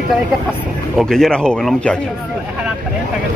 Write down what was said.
¿Qué pasó? Ok, ella era joven la muchacha. Sí.